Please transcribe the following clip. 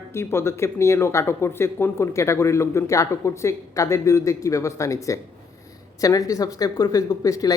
কী পদক্ষেপ নিয়ে লোক আটক করছে, কোন কোন ক্যাটাগরির লোকজনকে আটক করছে, কাদের বিরুদ্ধে কী ব্যবস্থা নিচ্ছে। চ্যানেলটি সাবস্ক্রাইব করে ফেসবুক পেজটি লাইক।